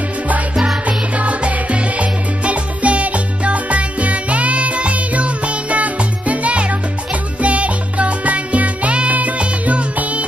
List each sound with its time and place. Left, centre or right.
0.8 s music: right